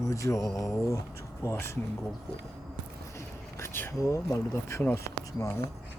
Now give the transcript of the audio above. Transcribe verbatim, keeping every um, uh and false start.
거죠. 축복하시는 거고. 그쵸? 말로 다 표현할 수 없지만.